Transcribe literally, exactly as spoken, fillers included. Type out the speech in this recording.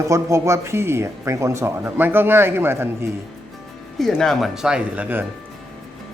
ค้นพบว่าพี่เป็นคนสอนอะมันก็ง่ายขึ้นมาทันที พี่จะหน้าหมั่นไส้เสียเหลือเกิน